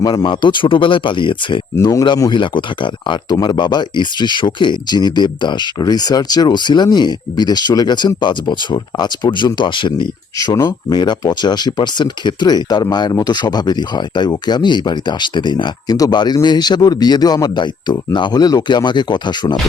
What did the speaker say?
তোমার মা তো ছোটবেলায় পালিয়েছে, নোংরা মহিলা কোথাকার। আর তোমার বাবা স্ত্রীর শোকে, যিনি দেবদাস, রিসার্চের ওসিলা নিয়ে বিদেশ চলে গেছেন 5 বছর, আজ পর্যন্ত আসেননি। শোনো, মেয়েরা 85% ক্ষেত্রে তার মায়ের মতো স্বভাবেরই হয়, তাই ওকে আমি এই বাড়িতে আসতে দেই না। কিন্তু বাড়ির মেয়ে হিসাবে ওর বিয়ে দেওয়া আমার দায়িত্ব, না হলে লোকে আমাকে কথা শোনাবে।